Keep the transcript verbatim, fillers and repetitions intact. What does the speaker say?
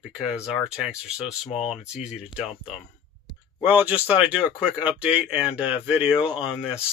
because our tanks are so small and it's easy to dump them. Well, just thought I'd do a quick update and uh, video on this.